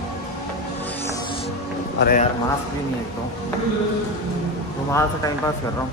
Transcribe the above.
अरे यार मास्क भी नहीं है, तो रुमाल से टाइम पास कर रहा हूँ।